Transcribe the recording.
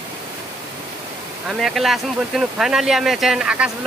ଆମେ ଏକଲା ଆସମୁ ବୋଲିଥିନୁ, ଫାଇନାଲି ଆମେ ଏଛେନ୍ ଆକାଶ।